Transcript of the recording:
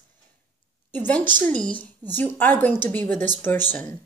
Eventually, you are going to be with this person.